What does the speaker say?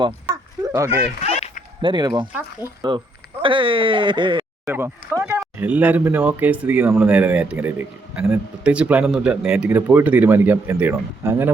Okay, നേരെ പോകാം. എല്ലാവരും പിന്നെ ഓക്കെ സ്ഥിതിക്ക് നമ്മൾ നേരെ നെയ്യാറ്റിൻകരയിലേക്ക്. അങ്ങനെ പ്രത്യേകിച്ച് പ്ലാനൊന്നുമില്ല, നെയ്യാറ്റിൻകര പോയിട്ട് തീരുമാനിക്കാം എന്ത് ചെയ്യണമെന്ന്. അങ്ങനെ.